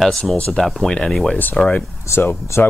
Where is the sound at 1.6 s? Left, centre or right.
Left.